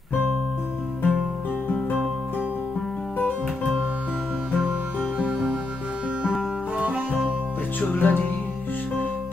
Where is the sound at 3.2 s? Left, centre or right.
Left.